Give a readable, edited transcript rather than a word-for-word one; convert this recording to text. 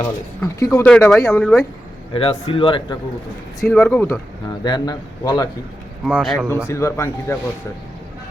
কি কবুতর এটা ভাই আমিনুল ভাই? এটা সিলভার একটা কবুতর। সিলভার কবুতর? হ্যাঁ, দেখেন না গলা কি, একদম মাশাআল্লাহ। সিলভার পাঙ্খি দেওয়া করছে।